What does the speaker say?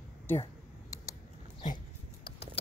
Deer. Hey.